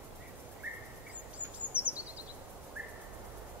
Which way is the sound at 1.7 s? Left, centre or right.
Right.